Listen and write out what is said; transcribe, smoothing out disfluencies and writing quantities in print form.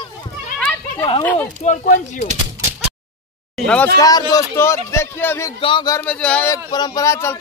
तो हम तोर कौन छियो? नमस्कार दोस्तों, देखिए अभी गांव घर में जो है एक परंपरा चलता।